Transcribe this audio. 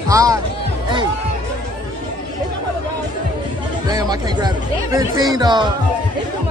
I A. Damn, I can't grab it. 15, dog.